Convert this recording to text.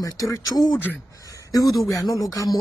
My three children, even though we are no longer.